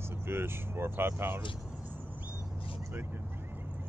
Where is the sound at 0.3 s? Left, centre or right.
Right.